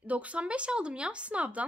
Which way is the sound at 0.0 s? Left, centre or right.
Right.